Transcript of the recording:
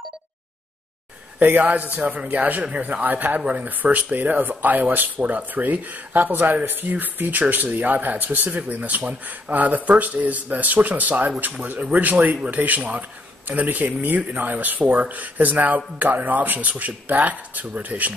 Hey guys, it's Neil from Engadget. I'm here with an iPad running the first beta of iOS 4.3. Apple's added a few features to the iPad, specifically in this one. The first is the switch on the side, which was originally rotation lock and then became mute in iOS 4, has now got an option to switch it back to rotation.